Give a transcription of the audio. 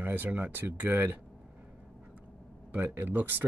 My eyes are not too good, but it looks